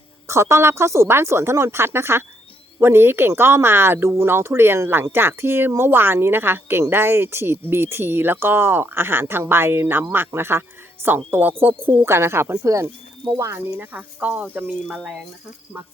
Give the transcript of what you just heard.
ขอต้อนรับเข้าสู่บ้านสวนธนนพัฒน์นะคะ วันนี้เก่งก็มาดูน้องทุเรียนหลังจากที่เมื่อวานนี้นะคะ เก่งได้ฉีด BT แล้วก็อาหารทางใบน้ำหมักนะคะสองตัวควบคู่กันนะคะเพื่อนๆ เมื่อวานนี้นะคะ ก็จะมีแมลงนะคะมา